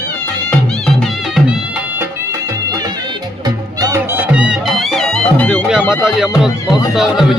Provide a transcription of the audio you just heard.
શ્રી ઉમિયા માતાજી અમૃત મહોત્સવ અને.